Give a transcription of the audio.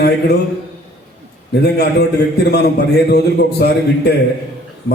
నాయకుడు. నిజంగా అటువంటి వ్యక్తిని మనం 15 రోజులకు ఒకసారి వింటే.